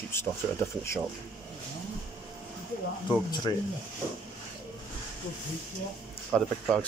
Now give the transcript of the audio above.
Cheap stuff at a different shop. Dog treat. Had a big bag.